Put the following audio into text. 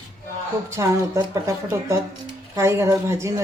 खूप छान होतात, पटापट होतात. काही घरात भाजी.